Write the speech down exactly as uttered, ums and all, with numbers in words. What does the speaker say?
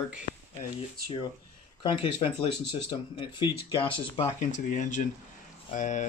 Uh, it's your crankcase ventilation system. It feeds gases back into the engine. Uh,